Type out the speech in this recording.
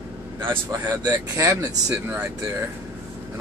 Nice if I had that cabinet sitting right there. And